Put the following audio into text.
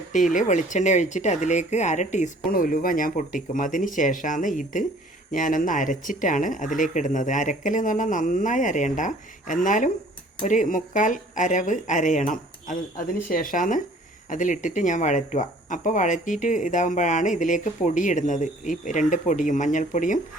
ചട്ടിയിൽ വെളിച്ചെണ്ണ ഒഴിച്ചിട്ട് അതിലേക്ക് അര ടീസ്പൂൺ ഉലുവ ഞാൻ പൊട്ടിക്കും. അതിന് ശേഷമാണ് ഇത് ഞാനൊന്ന് അരച്ചിട്ടാണ് അതിലേക്ക് ഇടുന്നത്. അരക്കലെന്ന് പറഞ്ഞാൽ നന്നായി അരയണ്ട, എന്നാലും ഒരു മുക്കാൽ അരവ് അരയണം. അതിന് ശേഷമാണ് അതിലിട്ടിട്ട് ഞാൻ വഴറ്റുക. അപ്പോൾ വഴറ്റിയിട്ട് ഇതാകുമ്പോഴാണ് ഇതിലേക്ക് പൊടിയിടുന്നത്. ഈ രണ്ട് പൊടിയും, മഞ്ഞൾപ്പൊടിയും.